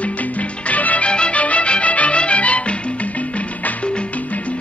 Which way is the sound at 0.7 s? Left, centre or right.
Left.